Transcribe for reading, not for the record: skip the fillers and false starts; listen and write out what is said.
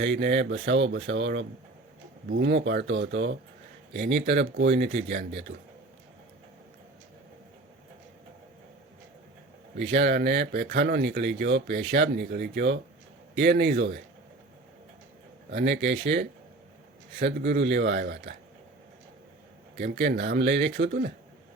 થઈને બસાવો બસાવોનો બૂમો પાડતો હતો, એની તરફ કોઈ નથી ધ્યાન દેતું. બિચારાને પેખાનો નીકળી ગયો, પેશાબ નીકળી ગયો, એ નહીં જોવે અને કહેશે સદગુરુ લેવા આવ્યા હતા, કેમ કે નામ લઈ રાખ્યું હતું ને.